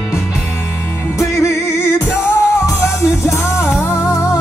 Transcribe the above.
Baby, don't let me down.